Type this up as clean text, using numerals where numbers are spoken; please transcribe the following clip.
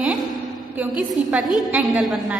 हैं क्योंकि सी पर ही एंगल बनना है।